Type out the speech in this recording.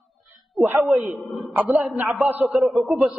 Waxa weeye Cabdulaahi bni Cabbaas oo kale wuxuu ku fasiray.